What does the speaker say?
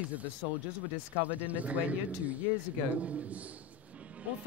Of the soldiers were discovered in Lithuania 2 years ago.